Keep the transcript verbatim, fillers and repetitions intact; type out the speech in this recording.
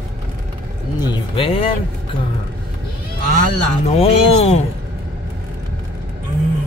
Ni verga. A la No.